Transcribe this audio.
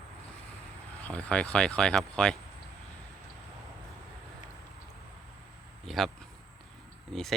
ค่อยค่อยค่อยค่อยครับค่อย นี่ครับ นี่ใส่